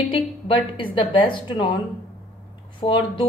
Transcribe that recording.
But is the best known for